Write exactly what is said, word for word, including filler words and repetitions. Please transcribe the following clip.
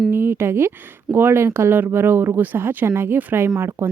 ನೀಟಾಗಿ golden colour ಬರೋವರೆಗೂ ಸಹ ಚೆನ್ನಾಗಿ ಫ್ರೈ ಮಾಡ್ಕೊತ.